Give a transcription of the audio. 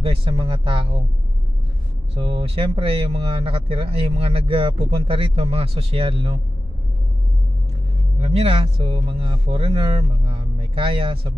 Guys, sa mga tao. So syempre yung mga nakatira ay yung mga nagpupunta rito, mga sosyal, no. Alam niyo na, so mga foreigner, mga may kaya sa